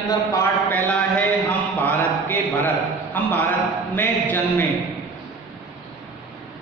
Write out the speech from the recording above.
अंदर पाठ पहला है हम भारत के भरत, हम भारत में जन्मे।